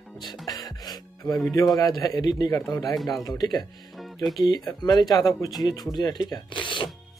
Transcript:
कुछ मैं वीडियो वगैरह जो है एडिट नहीं करता हूँ, डायरेक्ट डालता हूँ, ठीक है, क्योंकि मैं नहीं चाहता कुछ चीज़ें छूट जाए, ठीक है।